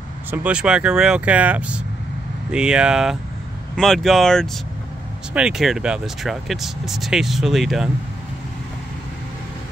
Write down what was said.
Some Bushwhacker rail caps, the mud guards. Somebody cared about this truck. It's tastefully done.